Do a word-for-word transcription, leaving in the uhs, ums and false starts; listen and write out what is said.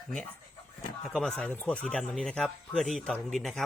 เนี่ย แล้วก็มาใส่ตรงขั้วสีดำตรงนี้นะครับ เพื่อที่ต่อลงดินนะครับ